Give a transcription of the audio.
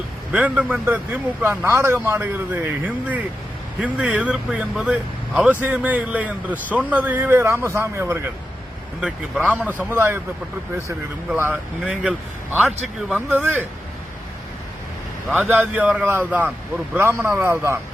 வேண்டும் என்ற திமுக நாடகம் ஆடுகிறது. ஹிந்தி எதிர்ப்பு என்பது அவசியமே இல்லை என்று சொன்னது ஈவே ராமசாமி அவர்கள். இன்றைக்கு பிராமண சமுதாயத்தை பற்றி பேசுகிறீர்கள். நீங்கள் ஆட்சிக்கு வந்தது ராஜாஜி அவர்களால் தான், ஒரு பிராமணரால் தான்.